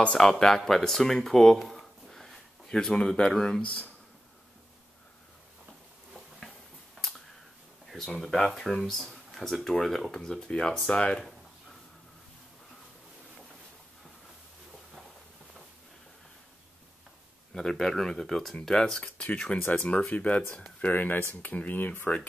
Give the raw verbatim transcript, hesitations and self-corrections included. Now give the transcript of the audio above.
House out back by the swimming pool. Here's one of the bedrooms. Here's one of the bathrooms. Has a door that opens up to the outside. Another bedroom with a built-in desk, two twin-size Murphy beds, very nice and convenient for a